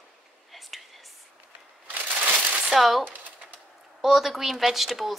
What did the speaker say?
Let's do this. So, all the green vegetables.